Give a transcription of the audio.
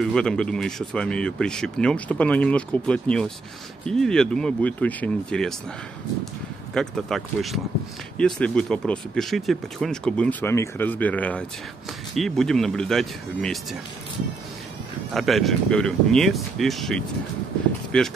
В этом году мы еще с вами ее прищипнем, чтобы она немножко уплотнилась. И я думаю, будет очень интересно. Как-то так вышло. Если будут вопросы, пишите. Потихонечку будем с вами их разбирать. И будем наблюдать вместе. Опять же, говорю, не спешите. Спешка.